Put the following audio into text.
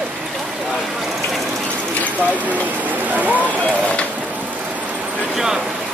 Good job.